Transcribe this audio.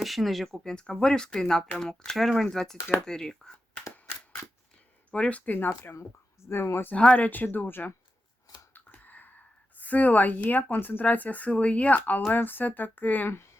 Ще нижче Куп'янська. Борівський напрямок, червень, 25 рік. Борівський напрямок. Дивимось, гаряче дуже. Сила є, концентрація сили є, але все-таки.